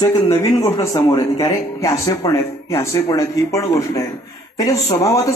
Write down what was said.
एक नवीन गोष्ट समोर येते की अरे हे असे पण आहेत, हे असे पण आहेत, ही पण गोष्ट आहे. त्याच्या स्वभावातच.